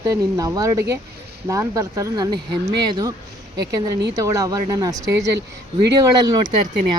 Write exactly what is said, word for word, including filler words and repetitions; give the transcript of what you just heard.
ನಿನ್ನ ಅವಾರ್ಡ್ಗೆ ನಾನು ಬರ್ತಾರೋ ನನ್ನ ಹೆಮ್ಮೆ ಅದು. ಯಾಕೆಂದರೆ ನೀ ತಗೊಳ್ಳೋ ಅವಾರ್ಡನ್ನ ನಾನು ಸ್ಟೇಜಲ್ಲಿ ವೀಡಿಯೋಗಳಲ್ಲಿ ನೋಡ್ತಾ ಇರ್ತೀನಿ.